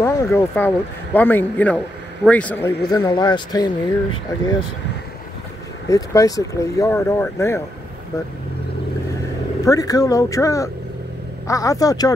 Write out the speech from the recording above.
Long ago, if I was, well, I mean, you know, recently, within the last 10 years, I guess. It's basically yard art now, but pretty cool old truck. I thought y'all